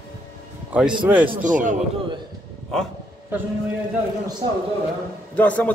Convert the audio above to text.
A i sve je strulilo. A? Kažem, ima jedan David, ono sav dole, a? Da, samo.